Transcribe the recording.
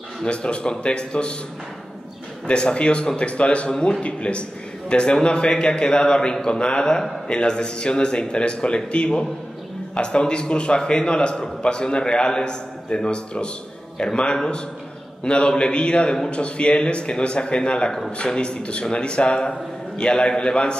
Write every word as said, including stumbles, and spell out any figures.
Nuestros contextos, desafíos contextuales son múltiples, desde una fe que ha quedado arrinconada en las decisiones de interés colectivo, hasta un discurso ajeno a las preocupaciones reales de nuestros hermanos, una doble vida de muchos fieles que no es ajena a la corrupción institucionalizada y a la irrelevancia.